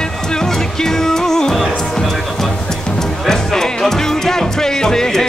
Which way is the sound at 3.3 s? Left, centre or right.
Centre.